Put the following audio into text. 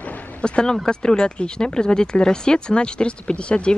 В остальном кастрюля отличная, производитель Россия, цена 459